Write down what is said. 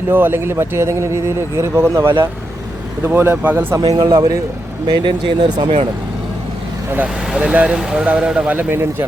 അല്ലെങ്കിൽ മറ്റേതെങ്കിലും രീതിയിൽ കീറി പോകുന്ന വല ഇതുപോലെ പകൽ സമയങ്ങളിൽ അവർ മെയിൻറ്റെയിൻ ചെയ്യുന്ന ഒരു സമയമാണ്. അല്ല, അവരെല്ലാവരും അവരവരുടെ വല മെയിൻറ്റെയിൻ ചെയ്യണം.